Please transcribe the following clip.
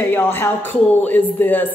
Y'all, how cool is this?